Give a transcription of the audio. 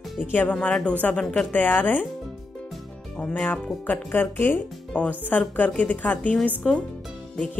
देखिए अब हमारा डोसा बनकर तैयार है और मैं आपको कट करके और सर्व करके दिखाती हूँ इसको। देखिए।